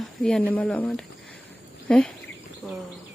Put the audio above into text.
વિયાનને મળવા માટે. હે.